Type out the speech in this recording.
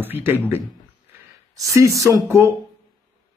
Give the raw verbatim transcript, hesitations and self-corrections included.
Fii tey du deñ si Sonko.